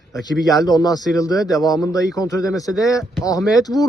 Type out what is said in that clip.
Rakibi geldi, ondan sıyrıldı. Devamında iyi kontrol edemese de Ahmet vurdu.